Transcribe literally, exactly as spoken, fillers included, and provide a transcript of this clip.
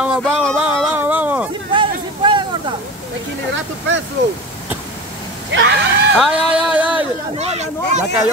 Vamos, vamos, vamos, vamos, vamos. Sí puede, sí puede, gorda. Equilibra tu peso. Ay, ay, ay, ay. Ya no, ya no. Ya cayó.